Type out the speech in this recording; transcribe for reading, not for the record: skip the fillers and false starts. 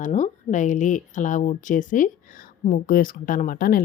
Daily అలా ఊడ్చేసి ముగ్గు వేసుకుంటాను అనమాట. నేను.